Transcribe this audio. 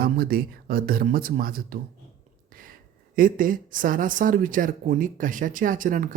मध्ये अधर्मच माजतो. येथे सारासार विचार कोणी कशाचे आचरण.